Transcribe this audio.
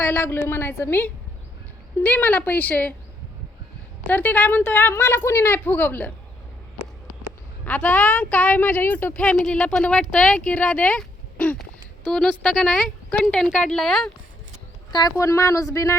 काय लागलोय म्हणायचं मी, दे मला पैसे. तर ते काय म्हणतोय, "मला कोणी नाही फुगवलं." आता काय माझ्या यूट्यूब फॅमिलीला पण वाटतंय की राधे, तू नुसतं का नाही कंटेंट काढलाय, काय कोण माणूस बी नाही.